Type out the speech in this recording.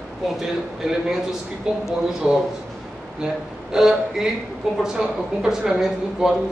Conter elementos que compõem os jogos, né? E o compartilhamento do código.